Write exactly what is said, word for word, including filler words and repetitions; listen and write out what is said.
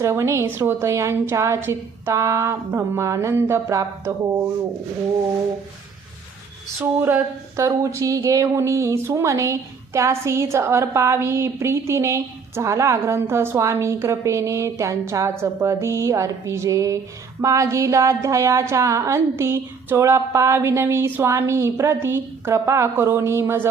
श्रवणे श्रोतयांच्या चित्ता ब्रह्मानंद प्राप्त हो हो. सूर तरुची घेऊनी सुमने त्यासीच अर्पावी प्रीतीने. झाला ग्रंथ स्वामी कृपेने त्यांच्याच पदी अर्पिजे. मागील अध्यायाच्या अंती चोळप्पा विनवी स्वामी प्रती कृपा करोनी मज.